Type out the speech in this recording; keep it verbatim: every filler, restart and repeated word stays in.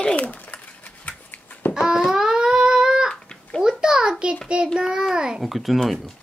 るよ。あー、音開けてない。開けてないよ。